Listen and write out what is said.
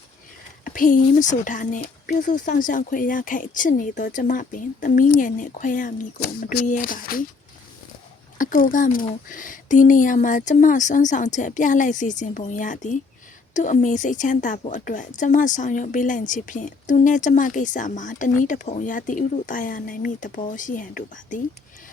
အဖေရင်းမဆိုထားနှင့် ပြုစုစောင့်ရှောက်ခွင့်ရခိုက်ချစ်နေသောကျမပင်သမီးငယ်နှင့်ခွဲရမည်ကိုမတွေးရဲပါပေ။အကိုကမူဒီနေရာမှာကျမစွမ်းဆောင်ချက်ပြလိုက်စေချင်ပုံရသည်။သူ့အမေစိတ်ချမ်းသာဖို့အတွက်ကျမဆောင်ရွက်ပေးလိုက်ခြင်းဖြင့်သူနှင့်ကျမကိစ္စမှာတနည်းတဖုံရာသီဥတုသာယာနိုင်မည့်သဘောရှိဟန်တူပါသည်။